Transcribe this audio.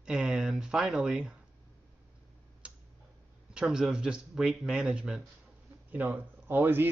And finally, in terms of just weight management, always